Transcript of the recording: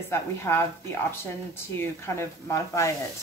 Is that we have the option to kind of modify it.